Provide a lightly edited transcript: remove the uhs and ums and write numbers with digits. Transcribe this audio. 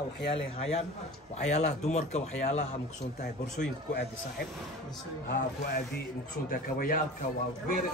Waxyaalahay hayaan, waxyaalaha dumarka, waxyaalaha maqsuun tahay, boorsooyinka ku aadi saaxiib, ha ku aadi maqsuun tahay, kabayaalka waa very.